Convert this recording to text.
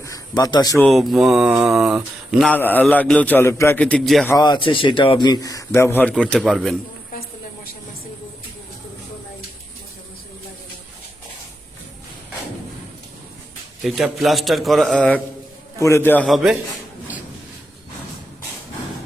বাতাসও না লাগলেও চলে, প্রাকৃতিক যে হাওয়া আছে সেটাও আপনি ব্যবহার করতে পারবেন। পাঁচতলায় মশা মাছির উপদ্রব নাই, মশা মাছি লাগে না। এটা প্লাস্টার করে দেওয়া হবে।